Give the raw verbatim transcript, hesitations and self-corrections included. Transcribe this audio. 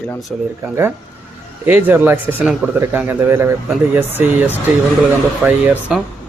சொல்லியிருக்காங்க. ஏஜ் ரிலாக்ஸேஷனும் கொடுத்துருக்காங்க. இந்த வேலை வாய்ப்பு வந்து எஸ்சி, எஸ்டி இவங்களுக்கு வந்து ஃபைவ் இயர்ஸும்.